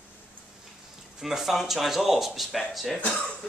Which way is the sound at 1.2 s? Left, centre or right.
Centre.